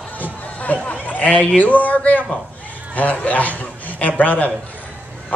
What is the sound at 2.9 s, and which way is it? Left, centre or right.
A man's voice, left.